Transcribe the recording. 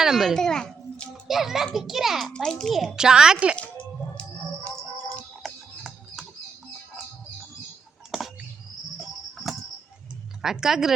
Number? என்ன பிக்கிற வைக்கி? Chocolate. அக்காக்கு.